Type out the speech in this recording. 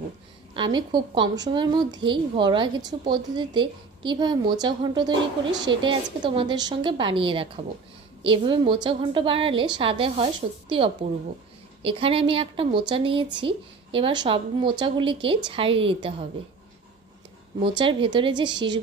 আমি খুব কম সময়ের মধ্যেই ঘরোয়া কিছু পদ্ধতিতে কীভাবে মোচা ঘন্ট তৈরি করি সেটাই আজকে তোমাদের সঙ্গে বানিয়ে দেখাবো। এভাবে মোচা ঘন্ট বানালে স্বাদে হয় সত্যি অপূর্ব। এখানে আমি একটা মোচা নিয়েছি, এবার সব মোচাগুলিকে ছাড়িয়ে নিতে হবে। মোচার ভেতরে যে শীষ।